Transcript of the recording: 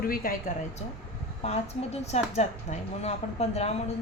पूर्वी काय करायचो, 5मधून 7 जात नाही म्हणून आपण 15मधून.